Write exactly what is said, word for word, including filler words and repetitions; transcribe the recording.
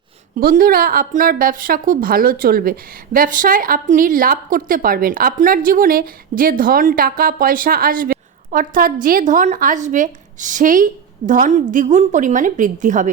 বন্ধুরা, আপনার ব্যবসা খুব ভালো চলবে, ব্যবসায় আপনি লাভ করতে পারবেন। আপনার জীবনে যে ধন টাকা পয়সা আসবে, অর্থাৎ যে ধন আসবে সেই ধন দ্বিগুণ পরিমাণে বৃদ্ধি হবে।